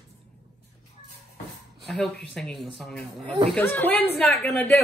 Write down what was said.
I hope you're singing the song out loud because Quinn's not gonna do